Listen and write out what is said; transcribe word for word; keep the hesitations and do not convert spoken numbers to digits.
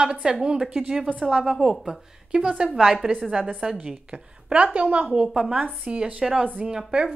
Lava de segunda, que dia você lava a roupa? Que você vai precisar dessa dica. Pra ter uma roupa macia, cheirosinha, perfumada,